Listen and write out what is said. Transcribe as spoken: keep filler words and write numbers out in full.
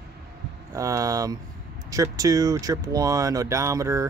Um, trip two, trip one, odometer.